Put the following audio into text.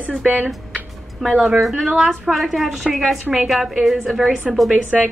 This has been my lover. And then the last product I have to show you guys for makeup is a very simple basic.